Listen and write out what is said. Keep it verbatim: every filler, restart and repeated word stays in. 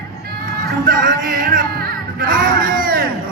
தானே.